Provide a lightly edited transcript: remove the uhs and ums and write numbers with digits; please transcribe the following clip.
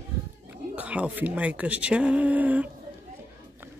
Coffee makers, child.